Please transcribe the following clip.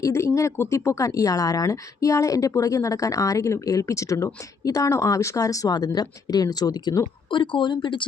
ഇത് ഇങ്ങനെ കുത്തിപ്പൊക്കാൻ ഇയാളാരാണ്? ഇയാളെ എന്റെ പുറകെ നടക്കാൻ ആരെങ്കിലും ഏൽപ്പിച്ചിട്ടുണ്ടോ? ഇതാണോ ആവിഷ്കാര സ്വാതന്ത്ര്യം? രേണു ചോദിക്കുന്നു. ഒരു കോലും പിടിച്ച്.